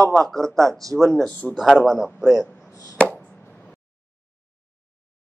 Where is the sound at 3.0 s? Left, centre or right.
Left.